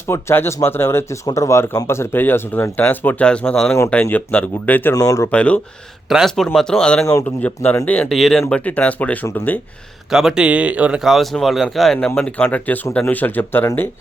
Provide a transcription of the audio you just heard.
Transport charges మాత్రం ఎవరైతే తీసుకుంటారో వారు కంపల్సరీ పే చేయాల్సి ఉంటుందండి. ట్రాన్స్పోర్ట్ ఛార్జెస్ మాత్రం అదనంగా ఉంటాయని చెప్తున్నారు. గుడ్డు అయితే 200 రూపాయలు, ట్రాన్స్పోర్ట్ మాత్రం అదనంగా ఉంటుందని చెప్తున్నారండి. అంటే ఏరియాని బట్టి ట్రాన్స్పోర్టేషన్ ఉంటుంది. కాబట్టి ఎవరైనా కావాల్సిన వాళ్ళు కనుక ఆయన నెంబర్ని కాంటాక్ట్ చేసుకుంటే అన్ని విషయాలు చెప్తారండి.